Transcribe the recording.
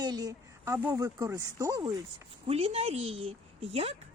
Або використовують в кулінарії як